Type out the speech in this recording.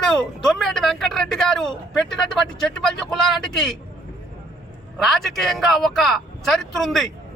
దొమ్మేటి వెంకటరెడ్డి గారు పెట్టినటువంటి శెట్టిబలిజ కులానికి రాజకీయంగా ఒక చరిత్ర ఉంది.